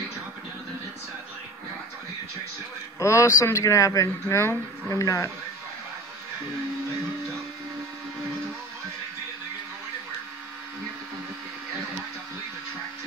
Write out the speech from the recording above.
Oh, something's gonna happen. No, maybe not.